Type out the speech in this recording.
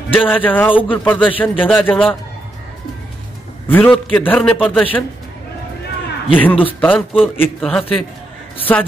जगह जगह उग्र प्रदर्शन, जगह जगह विरोध के धरने प्रदर्शन, ये हिंदुस्तान को एक तरह से।